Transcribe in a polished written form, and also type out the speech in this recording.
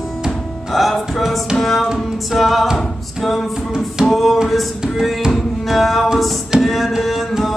I've crossed mountain tops, come from forest green. Now I stand in the